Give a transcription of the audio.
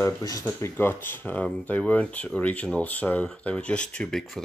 Bushes that we got, they weren't original, so they were just too big for